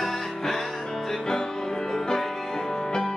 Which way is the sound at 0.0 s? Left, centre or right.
Centre.